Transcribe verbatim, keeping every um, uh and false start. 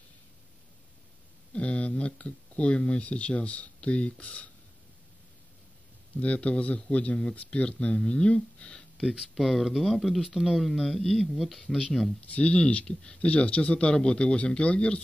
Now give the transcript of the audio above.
Э, на какой мы сейчас T X. Для этого заходим в экспертное меню. T X Power два предустановленное. И вот начнем с единички. Сейчас частота работы восемь килогерц.